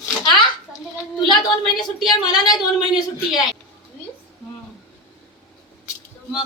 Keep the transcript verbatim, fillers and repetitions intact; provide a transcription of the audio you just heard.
हा, तुला दोन महिने सुट्टी आहे, मला नाही दोन महिने सुट्टी आहे. वीस. हम्म. मग.